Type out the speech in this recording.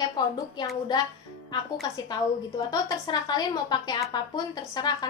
Produk yang udah aku kasih tahu gitu, atau terserah kalian mau pakai apapun terserah.